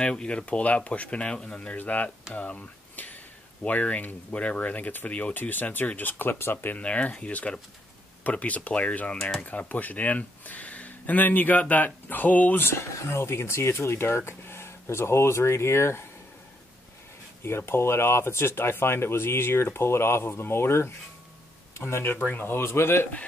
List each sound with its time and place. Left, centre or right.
0.0 s speech: centre; by 6.8 s left
6.8 s speech: left
12.9 s speech: left
17.4 s speech: left
22.6 s speech: left